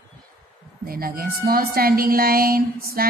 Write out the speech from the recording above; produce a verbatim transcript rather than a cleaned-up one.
Then again small standing line, slant.